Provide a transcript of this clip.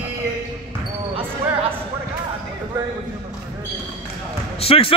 I swear to God, I did. 6.